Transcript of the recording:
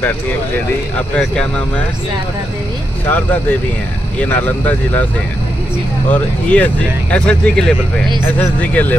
बैठी है एक लेडी, आपका क्या नाम है? शारदा देवी। शारदा देवी हैं, ये नालंदा जिला से हैं और ESG SSG के लेवल पे हैं, SSG के लेवल।